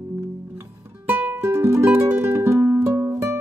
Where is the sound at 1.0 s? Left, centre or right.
Right.